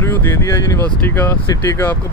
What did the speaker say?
View दे दिया university का, city का, आपको।